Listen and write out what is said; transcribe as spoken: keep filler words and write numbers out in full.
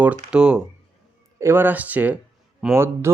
করত। এবার আসছে মধ্য।